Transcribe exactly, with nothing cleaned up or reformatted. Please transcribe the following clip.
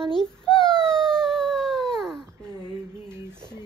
Twenty-four. A B C.